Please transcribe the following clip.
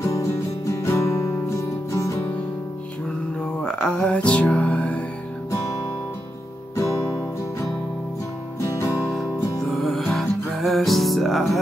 You know I tried the best I.